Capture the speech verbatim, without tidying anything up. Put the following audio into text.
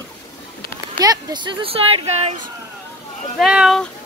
Yep, this is the slide, guys. The bell.